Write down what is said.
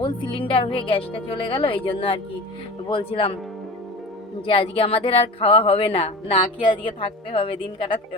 Cylinder হয়ে গ্যাসটা চলে গেল, এই জন্য আর কি বলছিলাম যে আজকে আমাদের আর খাওয়া হবে না, না খেয়ে আজকে থাকতে হবে, দিন কাটাতে হবে।